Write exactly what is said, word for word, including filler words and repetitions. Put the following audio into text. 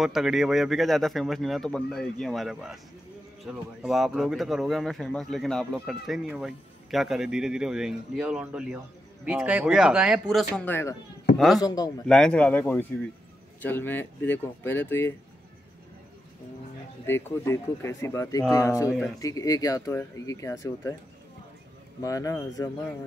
बहुत तगड़ी है भाई। अभी क्या ज़्यादा फेमस नहीं है तो बंदा एक ही हमारे पास। चलो भाई। अब आप लोग भी तो करोगे हमें फेमस, लेकिन आप लोग करते ही नहीं हो भाई, क्या करें, धीरे धीरे हो जाएंगे। लिया लॉन्डो लिया, बीच का एक हो गया। गाया, पूरा सॉन्ग गाएगा, पूरा सॉन्ग गाऊं मैं। लाइन से गा ले कोई सी भी। चल मैं भी देखो, पहले तो ये देखो देखो कैसी बात, एक तो यहाँ से होता है, ठीक है, एक यहाँ तो है, एक यहाँ से होता है। माना जमाना।